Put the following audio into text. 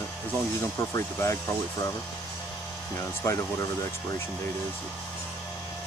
As long as you don't perforate the bag, probably forever. You know, in spite of whatever the expiration date is.